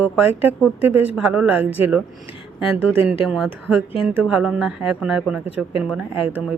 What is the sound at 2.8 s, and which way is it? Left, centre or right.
Speech, right.